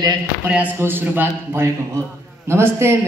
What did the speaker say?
प्रयासको सुरुवात भएको हो। नमस्ते।